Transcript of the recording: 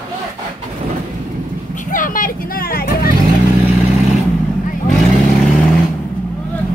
La Marti no la lleva.